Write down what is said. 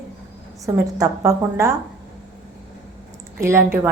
So మీరు తప్పకుండా ఇలాంటి.